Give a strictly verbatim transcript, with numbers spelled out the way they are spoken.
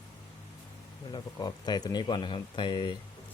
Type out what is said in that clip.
เดี๋ยวเราประกอบไตตัวนี้ก่อนนะครับ ไต